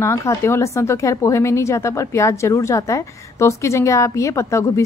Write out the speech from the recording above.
ना खाते हो, लहसुन तो खैर पोहे में नहीं जाता पर प्याज जरूर जाता है, तो उसकी जगह आप ये पत्ता गोभी।